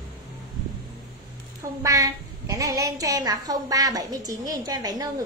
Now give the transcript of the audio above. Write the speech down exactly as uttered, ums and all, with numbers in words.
Không ba, cái này lên cho em là không ba bảy mươi chín nghìn cho em váy nơ ngực.